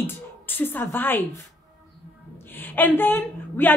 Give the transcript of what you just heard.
To survive. And then we are